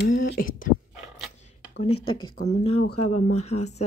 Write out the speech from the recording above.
Esta. Con esta que es como una hoja vamos a hacer.